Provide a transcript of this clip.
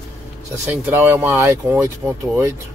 Essa central é uma Icon 8.8.